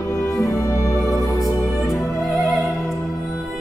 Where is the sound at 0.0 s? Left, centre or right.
Left.